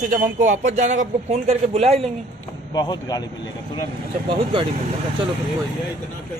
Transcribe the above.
जब हमको वापस जाना होगा, आपको फोन करके बुला ही लेंगे। बहुत गाड़ी मिलेगा तुरंत। अच्छा, बहुत गाड़ी मिलेगा, चलो फिर कोई नहीं।